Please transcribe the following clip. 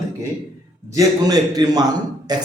থেকে যে কোনো একটির মান।